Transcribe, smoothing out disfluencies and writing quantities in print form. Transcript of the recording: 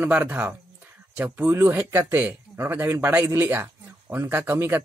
ᱵᱟᱨ ᱫᱷᱟᱣ᱾ ᱟᱪᱪᱷᱟ, ᱯᱩᱭᱞᱩ ᱦᱮᱡ ᱠᱟᱛᱮ ᱱᱚᱰᱮ ᱠᱷᱚᱱ ᱡᱟᱦᱟᱸ ᱵᱤᱱ ᱵᱟᱲᱟᱭ ᱤᱫᱤ ᱞᱮᱜᱼᱟ, ᱚᱱᱠᱟ ᱠᱟᱹᱢᱤ ᱠᱟᱛᱮ᱾